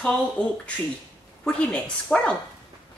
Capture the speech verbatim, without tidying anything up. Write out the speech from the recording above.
Tall oak tree, where he met Squirrel.